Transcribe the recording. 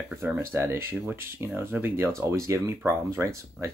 Thermostat issue, which, you know, is no big deal. It's always giving me problems, right? So I